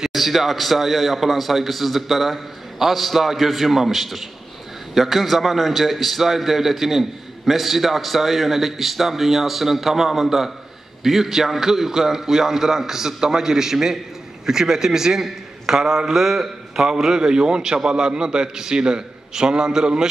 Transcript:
Mescid-i Aksa'ya yapılan saygısızlıklara asla göz yummamıştır. Yakın zaman önce İsrail Devleti'nin Mescid-i Aksa'ya yönelik İslam dünyasının tamamında büyük yankı uyandıran kısıtlama girişimi hükümetimizin kararlı tavrı ve yoğun çabalarının da etkisiyle sonlandırılmış.